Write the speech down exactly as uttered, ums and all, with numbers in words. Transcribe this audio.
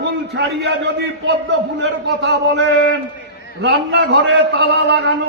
ফুল ছাড়িয়া যদি পদ্ম ফুলের কথা বলেন, রান্নাঘরে তালা লাগানো।